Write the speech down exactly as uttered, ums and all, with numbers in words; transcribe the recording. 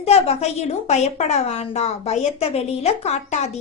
வகையிலும் பயப்பட வேண்டாம். பயத்தை வெளியில காட்டாதீங்க.